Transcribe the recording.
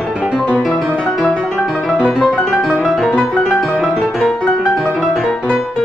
(no speech)